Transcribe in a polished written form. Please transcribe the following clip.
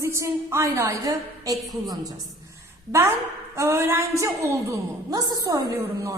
İçin ayrı ayrı ek kullanacağız. Ben öğrenci olduğumu nasıl söylüyorum?